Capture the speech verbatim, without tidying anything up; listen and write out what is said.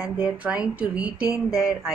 And they are trying to retain their.